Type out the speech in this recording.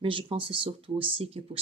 Mais je pense surtout aussi que pour